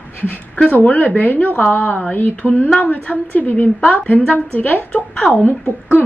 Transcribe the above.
그래서 원래 메뉴가 이 돈나물 참치 비빔밥, 된장찌개, 쪽파 어묵볶음.